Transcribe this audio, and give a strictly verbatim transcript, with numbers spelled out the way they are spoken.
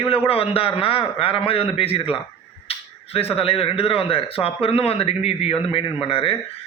லைவில் கூட வந்தார்னா வேறு மாதிரி வந்து பேசியிருக்கலாம். சுரேஷ் தாத்தா லைவ்ல ரெண்டு தடவை வந்தார். ஸோ அப்போ இருந்தும் அந்த டிக்னிட்டி வந்து மெயின்டைன் பண்ணார்.